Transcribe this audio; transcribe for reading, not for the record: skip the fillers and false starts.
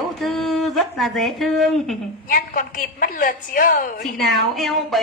Thư rất là dễ thương. Nhăn còn kịp mất lượt chị ơi. Chị nào eo.